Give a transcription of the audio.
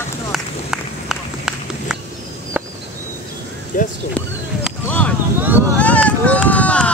Yes.